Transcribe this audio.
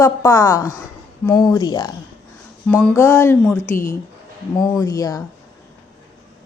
Bappa Morya, Mangal Murti Morya.